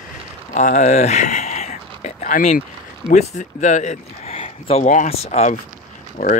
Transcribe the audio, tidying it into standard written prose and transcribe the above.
I mean, with the loss of, or